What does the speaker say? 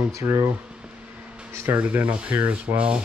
Through, started in up here as well.